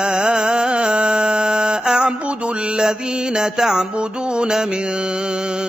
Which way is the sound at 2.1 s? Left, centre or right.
Right.